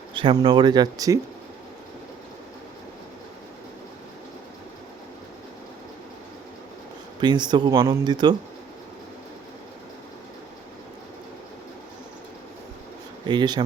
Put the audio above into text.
শ্যামনগরে যাচ্ছি। প্রিন্স তো খুব আনন্দিত। এই যে।